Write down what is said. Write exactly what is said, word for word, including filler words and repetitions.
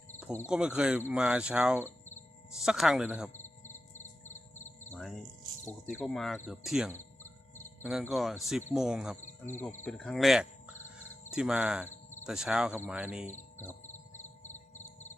ผมก็ไม่เคยมาเช้า สักครั้งเลยนะครับ หมายปกติก็มาเกือบเที่ยง ไม่งั้นก็สิบโมงครับ อันนี้ก็เป็นครั้งแรก ที่มาแต่เช้าครับหมายนี้นะครับ